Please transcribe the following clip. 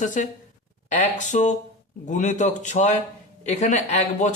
শেষে 100 গুণিতক 6, এখানে এক বছর।